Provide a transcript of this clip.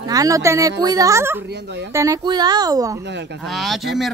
Ah, no tenés cuidado. Tenés cuidado vos. Ah, sí, mi.